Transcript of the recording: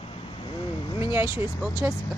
У меня еще есть полчасика.